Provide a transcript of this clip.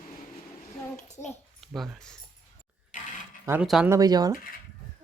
बस. आरू, चाल ना बाई जेवायला.